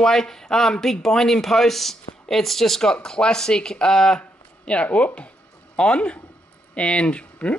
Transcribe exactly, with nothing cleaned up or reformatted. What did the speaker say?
Anyway, um, big binding posts. It's just got classic, uh, you know, whoop, on and.